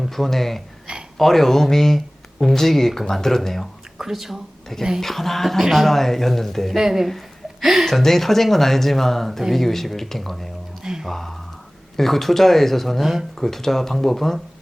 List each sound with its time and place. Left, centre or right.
0.0 s speech: centre
0.9 s a sound: right
1.2 s speech: centre
3.9 s speech: centre
4.9 s speech: centre
6.7 s speech: centre
7.9 s speech: centre